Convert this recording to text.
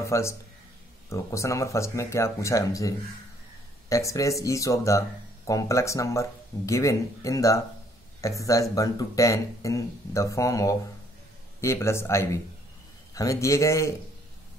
First, तो question number first में क्या पूछा है हमसे, express each of the complex number given in the exercise 1 to 10 in the form of a plus i b। हमें दिए गए।